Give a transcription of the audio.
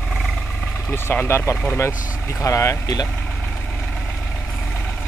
इतनी शानदार परफॉर्मेंस दिखा रहा है टिलर।